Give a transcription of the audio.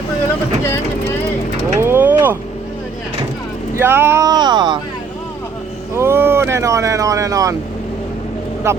มือแล้วมันแย้งยังไง โอ้ เนี่ย ยา โอ้แน่นอนแน่นอนแน่นอน ระดับ